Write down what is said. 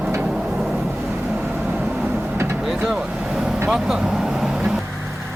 Beyza bak. Patlat.